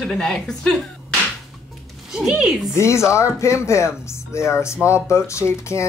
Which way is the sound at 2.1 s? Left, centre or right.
Centre.